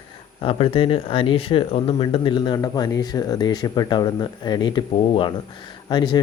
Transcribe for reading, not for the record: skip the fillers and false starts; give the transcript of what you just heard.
അപ്പോഴത്തേന് അനീഷ് ഒന്നും മിണ്ടുന്നില്ലെന്ന് കണ്ടപ്പോൾ അനീഷ് ദേഷ്യപ്പെട്ട് അവിടെ നിന്ന് എണീറ്റ് പോവുകയാണ്. അതിനുശേഷം.